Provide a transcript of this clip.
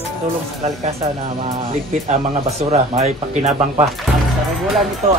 Tulong sa kalikasan na maligpit ang mga basura, may pakinabang pa. Ang saranggola nito.